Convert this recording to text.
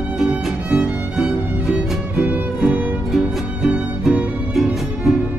(no speech)